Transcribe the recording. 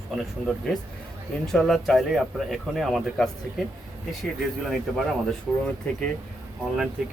অনেক সুন্দর ড্রেস। তো ইনশাল্লাহ চাইলেই আপনারা এখনই আমাদের কাছ থেকে এসে ড্রেসগুলো নিতে পারেন, আমাদের শোরুমের থেকে, অনলাইন থেকে।